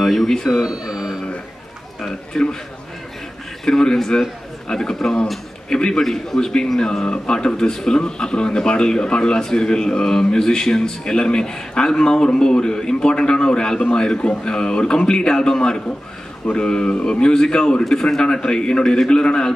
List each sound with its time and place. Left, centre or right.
0.0 s alarm clock: centre
0.7 s speech: centre
2.3 s a man's voice: centre
3.6 s a man's voice: centre